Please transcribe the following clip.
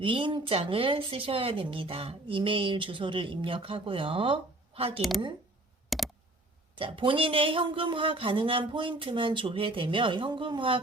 위임장을 쓰셔야 됩니다. 이메일 주소를 입력하고요. 확인. 자, 본인의 현금화 가능한 포인트만 조회되며 현금화